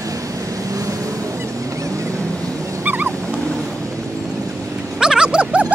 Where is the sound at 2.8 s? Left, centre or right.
Right.